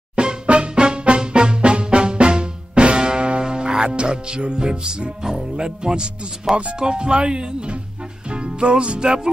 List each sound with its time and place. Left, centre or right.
0.1 s music: right
3.9 s speech: right
6.5 s speech: centre
6.8 s speech: right
9.0 s speech: right